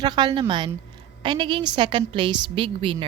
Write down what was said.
Racal naman ay naging second place big winner.